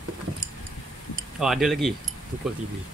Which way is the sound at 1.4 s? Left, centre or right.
Centre.